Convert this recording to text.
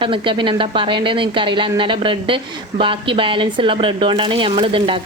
നിൽക്കുക, പിന്നെ എന്താ പറയേണ്ടതെന്ന് എനിക്കറിയില്ല. ഇന്നലെ ബ്രെഡ് ബാക്കി ബാലൻസ് ഉള്ള ബ്രെഡ് കൊണ്ടാണ് നമ്മളിത് ഉണ്ടാക്കുന്നത്.